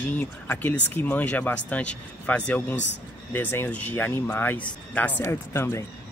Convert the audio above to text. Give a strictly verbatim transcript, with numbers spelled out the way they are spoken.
Aqueles que manjam bastante, fazer alguns desenhos de animais, dá certo também.